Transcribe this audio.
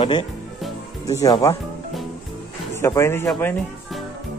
Dek, itu siapa? Siapa ini? Siapa ini?